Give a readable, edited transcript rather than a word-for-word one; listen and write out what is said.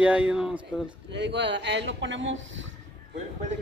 Ya no, Le digo, a él lo ponemos.